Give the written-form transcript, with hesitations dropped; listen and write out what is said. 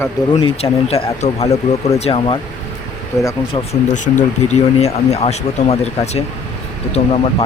দরুনই চ্যানেলটা এত ভালো গ্রো করেছে আমার। তো এরকম সব সুন্দর সুন্দর ভিডিও নিয়ে আমি আসবো তোমাদের কাছে। তো তোমরা আমার।